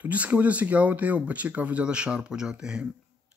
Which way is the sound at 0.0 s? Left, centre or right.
Right.